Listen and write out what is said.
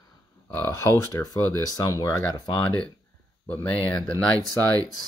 holster for this somewhere. I gotta find it. But man, the night sights.